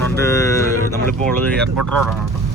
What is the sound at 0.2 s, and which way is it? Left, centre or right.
Speech, centre.